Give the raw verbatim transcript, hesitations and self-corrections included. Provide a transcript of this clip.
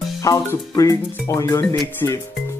How to print on your native.